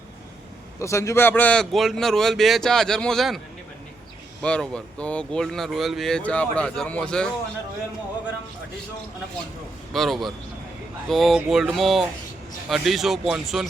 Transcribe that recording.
તો સંજુભાઈ, આપણે ગોલ્ડ ને રોયલ બે ચા હાજરમાં છે ને? બરોબર. તો ગોલ્ડ ને રોયલ બે ચા આપણા હાજરમાં છે. અને રોયલમાં 100 ગ્રામ 250 અને 500. બરોબર. તો ગોલ્ડમાં 250, 500.